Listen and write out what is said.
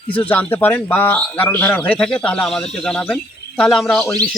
কিছু জানতে পারেন বা গারল ভেড়ার হয়ে থাকে তাহলে আমাদেরকে জানাবেন, তাহলে আমরা ওই বিষয়ে।